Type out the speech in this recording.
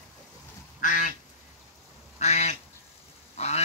(no speech)